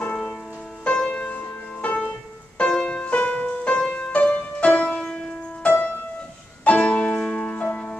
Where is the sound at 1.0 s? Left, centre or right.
Left.